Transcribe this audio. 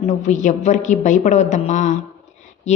నువ్వు ఎవ్వరికీ భయపడవద్దమ్మా.